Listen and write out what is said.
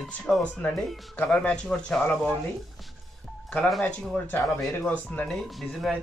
రిచ్గా వస్తుందండి. Colour matching కూడా చాలా బాగుంది. కలర్ మ్యాచింగ్ కూడా చాలా వేరుగా వస్తుందండి. డిజైన్.